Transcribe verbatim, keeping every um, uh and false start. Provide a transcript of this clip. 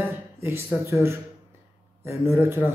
Eksitatör e, nörotransmitter.